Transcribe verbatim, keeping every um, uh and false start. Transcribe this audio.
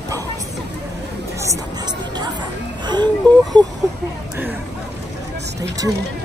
This is the best thing ever. Stay tuned.